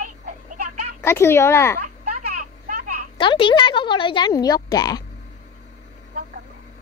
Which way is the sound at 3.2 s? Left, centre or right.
Left.